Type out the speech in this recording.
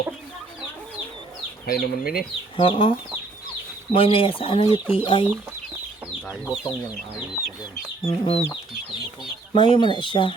Hay naman mini. Oo. Mo na ya sa ano UTI. Botong yang maayo. Mayo man na siya.